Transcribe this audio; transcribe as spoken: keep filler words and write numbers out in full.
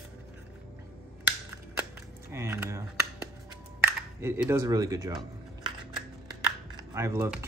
And uh, it, it does a really good job. I've loved